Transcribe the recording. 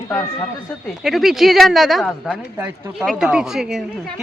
তার সাথে সাথে একটু পিছিয়ে যান দাদা। রাজধানীর দায়িত্বটাও দেওয়া একটু পিছিয়ে হলো। গিয়ে।